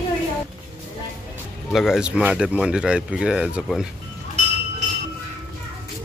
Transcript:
ल गाइस, महादेव मन्दिर आइपुग्यो आज पनि।